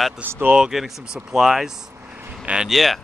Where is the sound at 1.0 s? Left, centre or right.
Right.